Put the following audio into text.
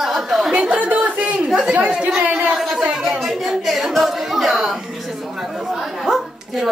Introducing Joyce Jimenez the second. Ganyan din, ang todo niya.